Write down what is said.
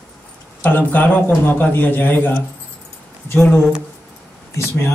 कलमकारों को मौका दिया जाएगा जो लोग इसमें।